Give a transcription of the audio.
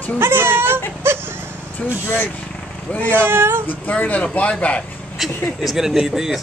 Hello. Two drinks. What do you have? The third and a buyback. He's going to need these.